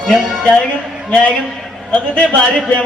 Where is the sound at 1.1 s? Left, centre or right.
Left.